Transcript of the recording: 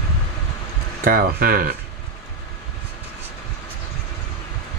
95